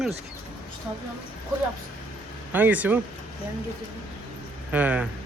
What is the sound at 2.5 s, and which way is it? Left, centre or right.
Speech, centre.